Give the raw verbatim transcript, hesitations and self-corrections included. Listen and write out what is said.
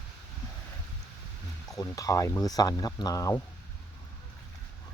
คนถ่ายมือสั่นครับหนาว